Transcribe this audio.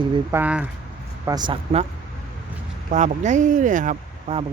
นี่เป็นป่า ป่าสักเนาะ ป่าบักใหญ่เลยครับ ป่าบัก